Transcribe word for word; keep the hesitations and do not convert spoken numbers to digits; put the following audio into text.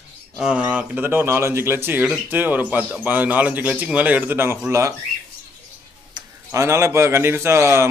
கிட்டத்தட்ட ஒரு நாலஞ்சு கிளச்சு எடுத்து ஒரு பத்து நாலஞ்சு கிளச்சுக்கு மேலே எடுத்துட்டாங்க ஃபுல்லாக. அதனால் இப்போ கண்டினியூஸாக.